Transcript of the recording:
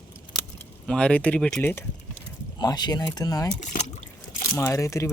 मारे तरी भेटलेत, मासे नाही तर नाही, मारे तरी.